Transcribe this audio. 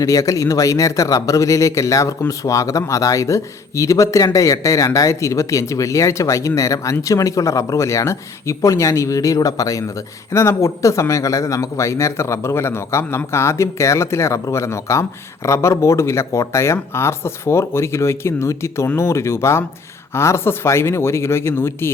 ഇടിയാക്കൽ. ഇന്ന് വൈകുന്നേരത്തെ റബ്ബർ വിലയിലേക്ക് എല്ലാവർക്കും സ്വാഗതം. അതായത് 22/8/2025 വെള്ളിയാഴ്ച വൈകുന്നേരം 5 മണിക്കുള്ള റബ്ബർ വിലയാണ് ഇപ്പോൾ ഞാൻ ഈ വീഡിയോയിലൂടെ പറയുന്നത്. എന്നാൽ നമുക്ക് ഒട്ടും സമയം കളയാതെ നമുക്ക് വൈകുന്നേരത്തെ റബ്ബർ വില നോക്കാം. നമുക്ക് ആദ്യം കേരളത്തിലെ റബ്ബർ വില നോക്കാം. റബ്ബർ ബോർഡ് വില കോട്ടയം RSS 4 ഒരു കിലോയ്ക്ക് 190 രൂപ. RSS 5-ന് ഒരു കിലോയ്ക്ക് നൂറ്റി